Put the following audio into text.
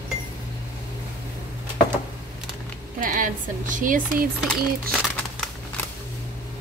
Gonna add some chia seeds to each.